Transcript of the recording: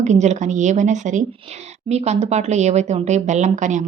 గింజలు కానీ ఏవైనా సరే మీకు అందుబాటులో ఏవైతే ఉంటాయో బెల్లం కానీ.